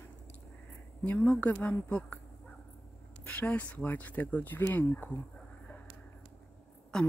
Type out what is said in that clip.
Nie mogę wam przesłać tego dźwięku. A